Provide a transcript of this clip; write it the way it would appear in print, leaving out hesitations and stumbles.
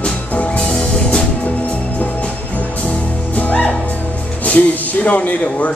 She don't need to work.